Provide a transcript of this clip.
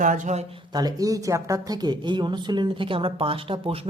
কাজ হয়। তাহলে এই চ্যাপ্টার থেকে, এই অনুশীলনী থেকে আমরা 5টা প্রশ্ন।